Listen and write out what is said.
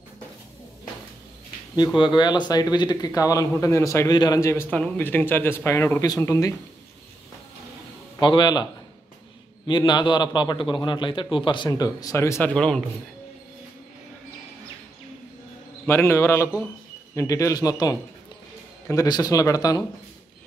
మీకు ఒకవేళ సైట్ విజిట్కి కావాలనుకుంటే నేను site visit arrange చేపిస్తాను. Visiting charges 500 rupees ఉంటుంది. ఒకవేళ మీరు నా ద్వారా ప్రాపర్టీ కొనుక్కున్నట్లయితే 2% సర్వీస్ ఛార్జ్ కూడా ఉంటుంది. మరిన్ని వివరాలకు నేను డీటెయిల్స్ మొత్తం కింద డిస్క్రిప్షన్లో పెడతాను.